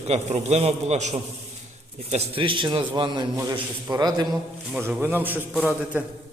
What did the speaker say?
Така проблема була, що якась тріщина з ванною, може, щось порадимо, може, ви нам щось порадите.